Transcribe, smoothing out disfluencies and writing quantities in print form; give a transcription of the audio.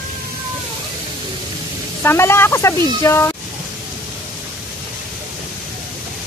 Sama lang ako sa video.